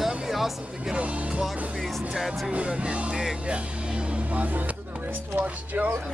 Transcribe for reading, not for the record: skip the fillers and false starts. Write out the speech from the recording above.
That'd be awesome to get a clock face tattooed on your dick. Yeah. For the wristwatch joke.